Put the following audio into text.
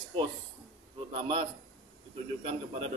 Expose, terutama ditujukan kepada.